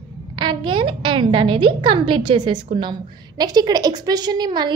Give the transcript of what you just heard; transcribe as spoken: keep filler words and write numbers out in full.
Again end అనేది complete చేసేసుకున్నాము. Next ఇక్కడ ఎక్స్ప్రెషన్ని మళ్ళీ.